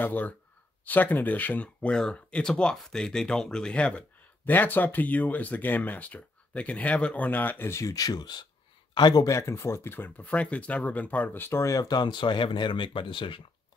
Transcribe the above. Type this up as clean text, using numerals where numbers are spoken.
Second edition, where it's a bluff. They don't really have it. That's up to you as the Gamemaster. They can have it or not as you choose. I go back and forth between them, but frankly, it's never been part of a story I've done, so I haven't had to make my decision.